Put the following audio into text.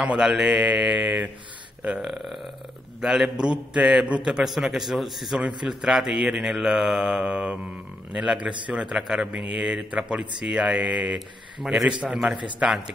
Dalle brutte, brutte persone che si sono infiltrate ieri nell'aggressione tra carabinieri, tra polizia e manifestanti.